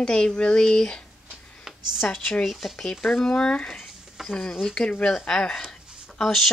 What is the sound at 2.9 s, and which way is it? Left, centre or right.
Speech, centre.